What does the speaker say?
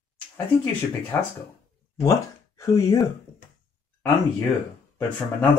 I think you should pick Haskell. What? Who are you? I'm you, but from another